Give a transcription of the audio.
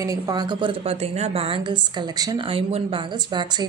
இன்றைக்கி பார்க்க போகிறது பார்த்தீங்கன்னா bangles collection, ஐம்பொன் bangles. Back side.